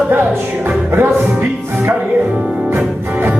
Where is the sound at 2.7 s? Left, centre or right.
Right.